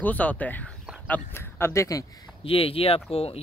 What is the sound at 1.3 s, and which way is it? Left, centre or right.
Speech, left.